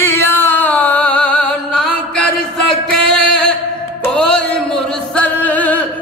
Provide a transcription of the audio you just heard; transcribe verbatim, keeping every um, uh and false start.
ना कर सके कोई मुरसल।